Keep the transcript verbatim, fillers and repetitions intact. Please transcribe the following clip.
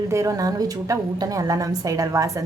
ಇಲ್ಲದೆ ಇರೋ non veg ಊಟ ಊಟನೇ ಅಲ್ಲ ನಮ್ಮ ಸೈಡಲ್ವಾ.